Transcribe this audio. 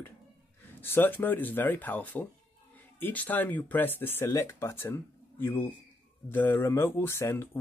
Search mode is very powerful. Each time you press the select button, the remote will send